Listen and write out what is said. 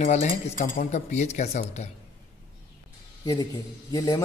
वाले हैं कि इस कंपाउंड का पीएच कैसा होता है। ये देखिए, ये लेमन।